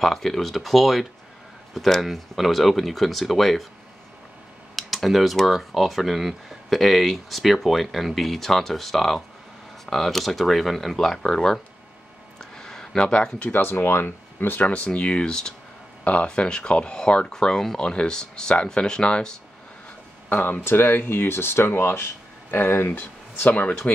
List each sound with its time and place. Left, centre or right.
0.0 s speech: centre
4.7 s speech: centre
12.4 s a sound: centre
13.5 s speech: left
14.7 s speech: left
16.0 s speech: left
20.2 s speech: left
20.6 s speech: left
23.4 s speech: left